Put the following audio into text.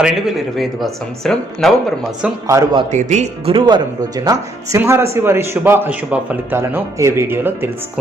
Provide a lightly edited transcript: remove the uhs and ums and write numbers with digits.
2025వ సంవత్సరం నవంబర్ మాసం 6వ తేదీ గురువారం రోజున సింహరాశి వారి శుభ అశుభ ఫలితాలను ఈ వీడియోలో తెలుసుకుందాం.